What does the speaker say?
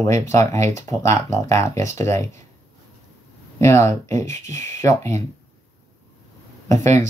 It was okay to put that blog out yesterday. You know, it's just shocking the things.